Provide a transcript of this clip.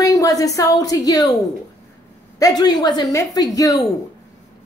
Dream wasn't sold to you. That dream wasn't meant for you.